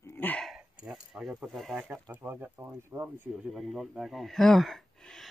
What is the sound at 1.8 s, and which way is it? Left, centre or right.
Speech, centre.